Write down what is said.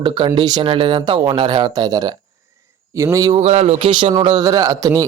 Condition ಅಲ್ಲಿ ಅಂತ owner ಹೇಳ್ತಾ ಇದ್ದಾರೆ. ಇನ್ನು ಇವುಗಳ ಲೊಕೇಶನ್ ನೋಡೋದಾದ್ರೆ ಅಥಣಿ.